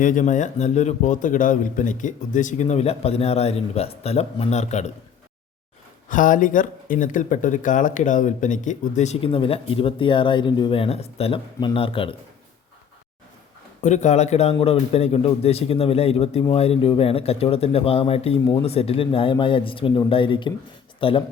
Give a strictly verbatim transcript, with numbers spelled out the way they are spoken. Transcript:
അനുയോജ്യമായ നല്ലൊരു പോത്ത് കിടാവ് വിൽപ്പനയ്ക്ക്. ഉദ്ദേശിക്കുന്ന വില പതിനാറായിരം രൂപ. സ്ഥലം മണ്ണാർക്കാട്. ഹാലികർ ഇനത്തിൽപ്പെട്ട ഒരു കാളക്കിടാവ് വിൽപ്പനയ്ക്ക്. ഉദ്ദേശിക്കുന്ന വില ഇരുപത്തിയാറായിരം രൂപയാണ്. സ്ഥലം മണ്ണാർക്കാട്. ഒരു കാളക്കിടാവും കൂടെ വിൽപ്പനയ്ക്കുണ്ട്. ഉദ്ദേശിക്കുന്ന വില ഇരുപത്തി മൂവായിരം രൂപയാണ്. കച്ചവടത്തിന്റെ ഭാഗമായിട്ട് ഈ മൂന്ന് സെറ്റിലും ന്യായമായ അഡ്ജസ്റ്റ്മെൻറ്റ് ഉണ്ടായിരിക്കും. സ്ഥലം.